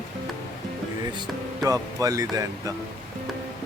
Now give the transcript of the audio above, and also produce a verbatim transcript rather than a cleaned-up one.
ಎಷ್ಟು ಅಪ್ಪಲ್ಲಿದೆ ಅಂತ.